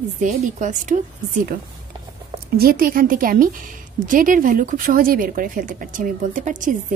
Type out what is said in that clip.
Z equals to 0। যেহেতু এখান থেকে আমি জেড এর ভ্যালু খুব সহজেই বের করে ফেলতে পারছি, আমি বলতে পারছি z।